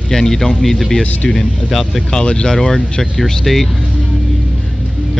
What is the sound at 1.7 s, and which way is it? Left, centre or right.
Speech, centre.